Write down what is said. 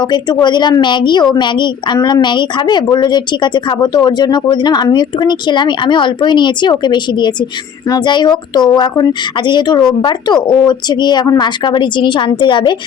ওকে একটু করে দিলাম ম্যাগি। ও ম্যাগি, আমি বললাম ম্যাগি খাবে, বললো যে ঠিক আছে খাবো, তো ওর জন্য করে দিলাম। আমিও একটুখানি খেলাম, আমি অল্পই নিয়েছি, ওকে বেশি দিয়েছি। যাই হোক, তো এখন আজকে যেহেতু রোববার, তো ও হচ্ছে গিয়ে এখন মাসকাবারির জিনিস আনতে যাবে।